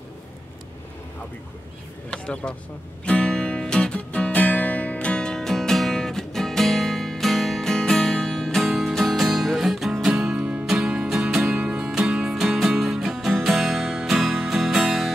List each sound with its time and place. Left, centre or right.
2.0 s speech: centre
3.1 s music: centre
10.3 s music: centre